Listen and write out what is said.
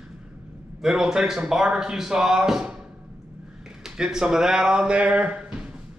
Then we'll take some barbecue sauce, get some of that on there.